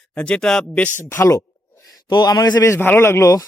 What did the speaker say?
যেটা বেশ ভালো। তো আমার কাছে বেশ ভালো লাগলো।